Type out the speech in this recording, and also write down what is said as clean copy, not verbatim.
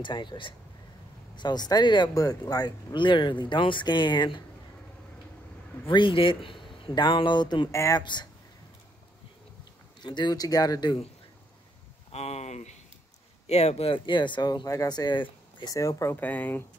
Tankers. So study that book, like literally, don't scan, read it, download them apps, and do what you got to do. Yeah, but yeah, so like I said, they sell propane.